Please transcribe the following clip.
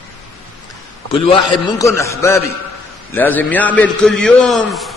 كل واحد منكم أحبابي لازم يعمل كل يوم.